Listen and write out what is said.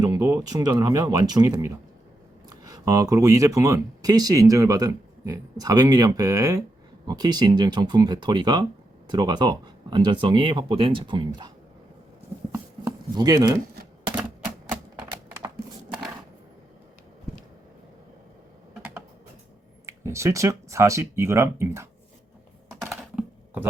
정도 충전을 하면 완충이 됩니다. 그리고 이 제품은 KC 인증을 받은 400mAh의 KC 인증 정품 배터리가 들어가서 안전성이 확보된 제품입니다. 무게는 실측 42g입니다. 감사합니다.